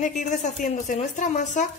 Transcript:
Tiene que ir deshaciéndose nuestra masa.